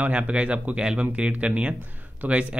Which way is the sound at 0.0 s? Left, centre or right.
Right.